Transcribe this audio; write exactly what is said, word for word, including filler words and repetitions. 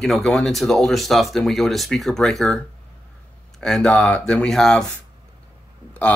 You know, going into the older stuff, then we go to Speaker Breaker, and uh, then we have.